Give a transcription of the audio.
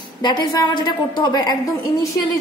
That is আমার যেটা করতে হবে, একদম ইনিশিয়ালি।